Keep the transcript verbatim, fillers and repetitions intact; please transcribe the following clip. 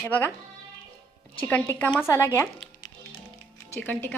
हे बघा, चिकन टिक्का मसाला घ्या. चिकन टिक्का.